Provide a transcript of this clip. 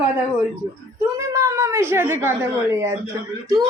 কথা বলছো, তুমি মামামের সাথে কথা বলে যাচ্ছ। তুমি।